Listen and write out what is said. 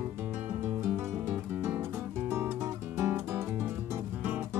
(no speech)